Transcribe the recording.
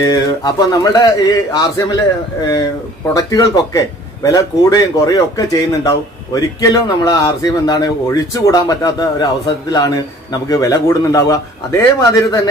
അപ്പൊ നമ്മുടെ ഈ RCMലെ പ്രൊഡക്റ്റുകൾക്കൊക്കെ വില കൂടുകയും കുറയുകയും ഒക്കെ ചെയ്യുന്നുണ്ടാവും. ഒരിക്കലും നമ്മൾ RCM എന്താണ് ഒഴിച്ചുകൂടാൻ പറ്റാത്ത ഒരു അവസരത്തിലാണ് നമുക്ക് വില കൂടുന്നുണ്ടാവുക. അതേമാതിരി തന്നെ.